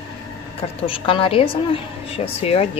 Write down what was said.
Картошка нарезана. Сейчас ее